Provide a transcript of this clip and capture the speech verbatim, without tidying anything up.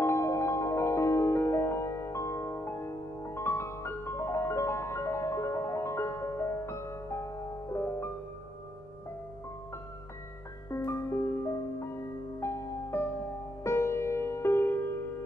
(no speech)